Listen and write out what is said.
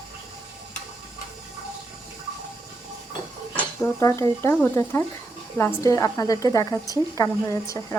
তো তরকারিটা হতে থাক, লাস্টে আপনাদেরকে দেখাচ্ছি কেমন হয়েছে।